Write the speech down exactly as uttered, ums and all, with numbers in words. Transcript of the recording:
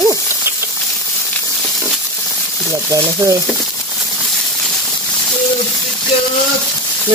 เดือดไปแล้วเฮ้ย